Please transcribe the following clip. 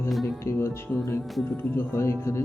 এখানে দেখতেই পাচ্ছ অনেক পুজো টুজো হয় এখানে।